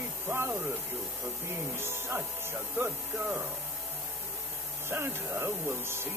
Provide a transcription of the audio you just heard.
Proud of you for being such a good girl. Santa will see.